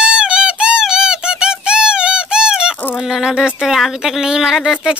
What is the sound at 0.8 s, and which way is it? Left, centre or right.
Squeak, centre.